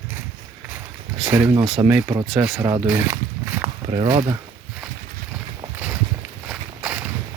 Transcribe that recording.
Все рівно самий процес радує природа.